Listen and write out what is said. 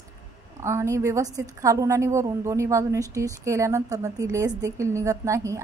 आणि व्यवस्थित खालून आणि वरून दोन्ही बाजूने स्टिच केल्यानंतर ती लेस देखील निघत नाही.